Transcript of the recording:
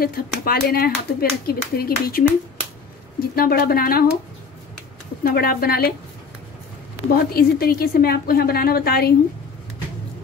थपथपा लेना है हाथों पे रख के बिस्तर के बीच में। जितना बड़ा बनाना हो उतना बड़ा आप बना लें। बहुत इजी तरीके से मैं आपको यहाँ बनाना बता रही हूँ।